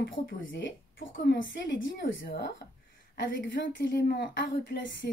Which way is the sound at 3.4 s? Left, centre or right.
Left.